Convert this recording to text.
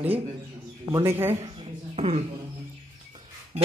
Boni khe.